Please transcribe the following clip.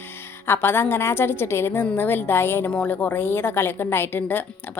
അപ്പോൾ അതങ്ങനെ ആ ചെടിച്ചട്ടിയിൽ നിന്ന് വലുതായി അതിന്റെ മുകളിൽ കുറേ തക്കാളിയൊക്കെ ഉണ്ടായിട്ടുണ്ട്. അപ്പോൾ